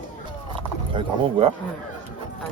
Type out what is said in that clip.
자기 다 먹은 거야? 응.